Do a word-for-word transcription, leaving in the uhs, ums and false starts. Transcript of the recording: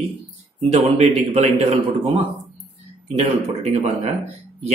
இந்த one by டிக்கு பதிலாக இன்டெகிரல் போட்டுக்கோமா? இன்டெகிரல் போட்டுட்டு இங்கே பாருங்க.